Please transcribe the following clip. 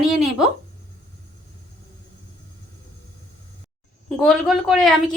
বানিয়ে নেব। গোল গোল করে আমি।